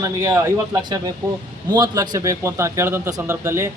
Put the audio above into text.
ನಮಗೆ 50 ಲಕ್ಷ ಬೇಕು, 30 ಲಕ್ಷ ಬೇಕು ಅಂತ ಕೇಳಿದಂಥ ಸಂದರ್ಭದಲ್ಲಿ.